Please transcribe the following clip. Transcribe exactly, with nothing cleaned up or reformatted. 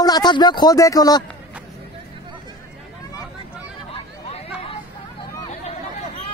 आथस बे खोल दे कोला।